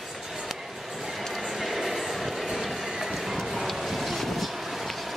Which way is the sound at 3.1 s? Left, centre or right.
Centre.